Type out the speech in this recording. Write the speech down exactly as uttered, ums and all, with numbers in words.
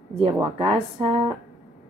Llego a casa.